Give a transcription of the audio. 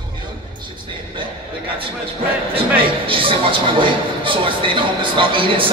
Should stay in bed. They got too much bread to make. She said, watch my weight. So I stayed home and stopped eating.